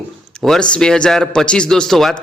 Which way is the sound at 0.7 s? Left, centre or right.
Centre.